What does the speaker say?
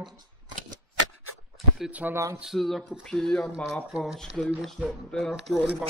Det tager lang tid at kopiere, mappe og skrive og sådan noget, men det har jeg gjort i mange.